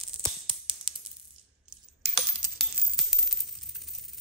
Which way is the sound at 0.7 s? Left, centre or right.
Right.